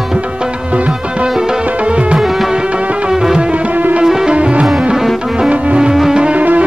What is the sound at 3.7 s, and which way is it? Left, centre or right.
Music, right.